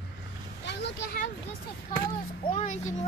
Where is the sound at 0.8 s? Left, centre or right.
Left.